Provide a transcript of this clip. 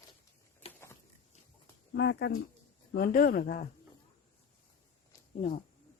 มากันเหมือนเดิมเลยค่ะ พี่น้อง